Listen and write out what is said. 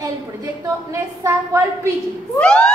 El proyecto Nezahualpilli.